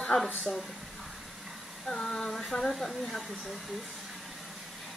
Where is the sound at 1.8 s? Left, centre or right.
Centre.